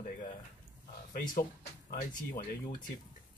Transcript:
哋嘅Facebook、IG 或者 YouTube。